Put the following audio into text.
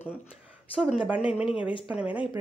So இந்த பண்ணை இனிமேல் நீங்கள் வேஸ்ட் பண்ண வேணாம். இப்படி.